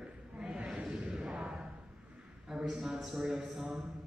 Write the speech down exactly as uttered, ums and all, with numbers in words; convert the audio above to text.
Our responsorial psalm.